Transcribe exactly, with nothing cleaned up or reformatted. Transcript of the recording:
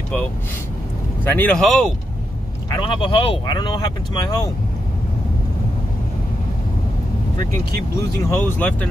Depot. 'Cause I need a hoe. I don't have a hoe. I don't know what happened to my hoe. Freaking keep losing hoes left and